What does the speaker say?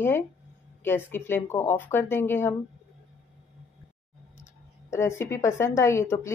है। गैस की फ्लेम को ऑफ कर देंगे हम। रेसिपी पसंद आई है तो प्लीज़।